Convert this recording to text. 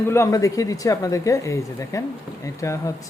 গুলো আমরা দেখিয়ে দিচ্ছি আপনাদেরকে। এই যে দেখেন, এটা হচ্ছে।